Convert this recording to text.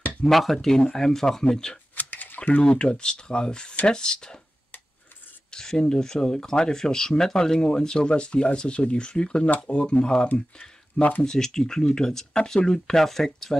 Mache den einfach mit Glue Dots drauf fest. Ich finde, gerade für Schmetterlinge und sowas, die also so die Flügel nach oben haben, machen sich die Glue Dots absolut perfekt, weil